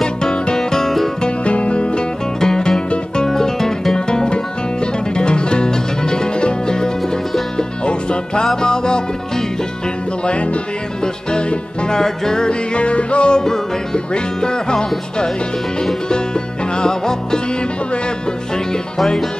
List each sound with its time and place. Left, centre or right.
0.0 s music: left
0.6 s music: centre
1.4 s music: left
2.4 s music: centre
11.9 s music: left
12.7 s music: left
16.8 s music: left